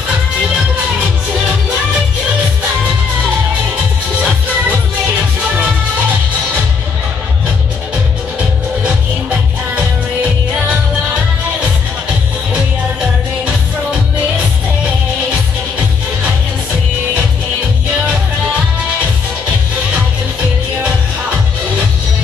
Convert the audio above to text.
Find a way to make you stay. Just let me try. Looking back, I realize we are learning from mistakes. I can see it in your eyes. I can feel your heart.